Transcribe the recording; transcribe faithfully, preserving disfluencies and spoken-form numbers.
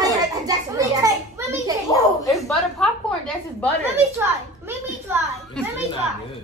Let me take. Let me take. It's butter popcorn. That's just butter. Let me try. Let me try. Let me try.